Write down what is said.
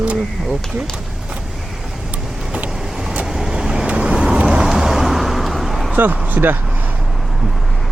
Okey. So, sudah.